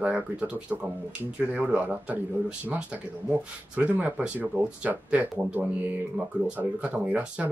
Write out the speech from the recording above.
大学行った時とかも緊急で夜洗ったりいろいろしましたけども、それでもやっぱり視力が落ちちゃって、本当に苦労される方もいらっしゃる。